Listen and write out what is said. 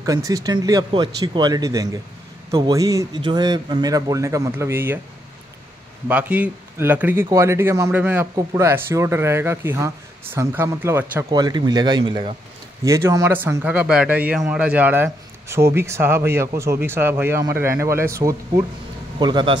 Consistently आपको अच्छी quality देंगे। तो वही जो है मेरा बोलने का मतलब यही है। बाकी लकड़ी की क्वालिटी के मामले में आपको पूरा एश्योर्ड रहेगा कि हाँ शंखा मतलब अच्छा क्वालिटी मिलेगा ही मिलेगा। ये जो हमारा शंखा का बैट है ये हमारा जा रहा है शोभिक शाह भैया को। शोभिक शाह भैया हमारे रहने वाले हैं सोदपुर कोलकाता।